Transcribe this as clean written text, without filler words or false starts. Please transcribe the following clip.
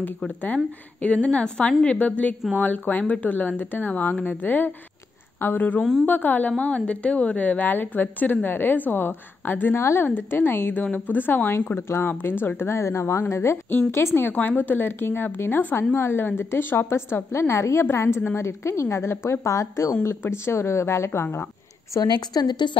வாங்கி கொடுத்தேன். இது வந்து நான் fun republic mall கோயம்புத்தூரில் வந்துட்டு நான் வாங்கினது. அவர் ரொம்ப காலமாக வந்துட்டு ஒரு வேலெட் வச்சுருந்தார். ஸோ அதனால வந்துட்டு நான் இது ஒன்று புதுசாக வாங்கி கொடுக்கலாம் அப்படின்னு சொல்லிட்டு தான் இதை நான் வாங்கினது. இன்கேஸ் நீங்கள் கோயம்புத்தூரில் இருக்கீங்க அப்படின்னா ஃபன் மாலில் வந்துட்டு ஷாப்பர் ஸ்டாப்பில் நிறைய பிராண்ட்ஸ் இந்த மாதிரி இருக்குது. நீங்கள் அதில் போய் பார்த்து உங்களுக்கு பிடிச்ச ஒரு வேலெட் வாங்கலாம். ஸோ நெக்ஸ்ட் வந்துட்டு.